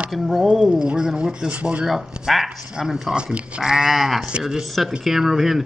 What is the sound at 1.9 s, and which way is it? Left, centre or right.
Speech, centre.